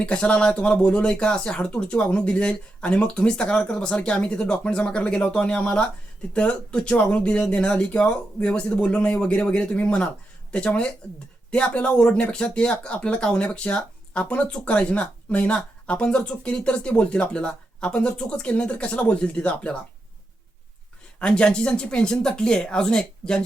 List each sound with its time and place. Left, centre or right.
0.0 s speech: centre
21.2 s speech: centre